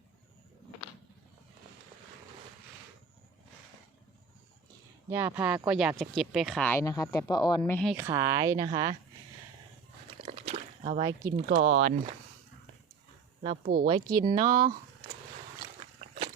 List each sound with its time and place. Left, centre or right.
5.0 s speech: centre
7.6 s speech: centre
7.9 s speech: centre
10.2 s a sound: right
11.3 s speech: right
13.8 s speech: centre